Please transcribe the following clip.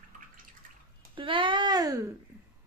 12.